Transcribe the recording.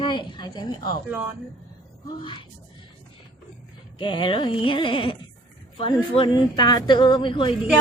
ช่หายใจไม่ออก ร้อน โอ้ยแก่แล้วอย่างเงี้ยแหละฟันเฟินตาเตอไม่ค่อยดี